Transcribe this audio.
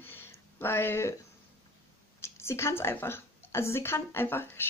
Weil sie kann es einfach. Also sie kann einfach.